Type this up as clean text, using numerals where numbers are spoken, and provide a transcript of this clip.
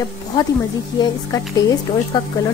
बहुत ही मज़े की है, इसका टेस्ट और इसका कलर।